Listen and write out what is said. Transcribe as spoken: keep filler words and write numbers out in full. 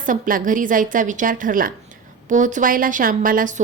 संपला. घरी जायचा विचार ठरला. पोहोचवायला शांबाला.